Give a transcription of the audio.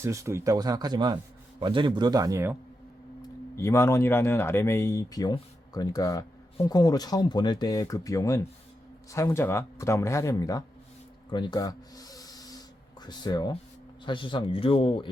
수도 있다고 생각하지만 완전히 무료도 아니에요. 2만 원이라는 RMA 비용, 그러니까 홍콩으로 처음 보낼 때의 그 비용은 사용자가 부담을 해야 됩니다. 그러니까 글쎄요. 사실상 유료.